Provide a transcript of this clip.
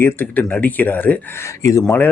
ஏற்றுக்கிட்டு நடிக்கிறாரு. இது மலையாள.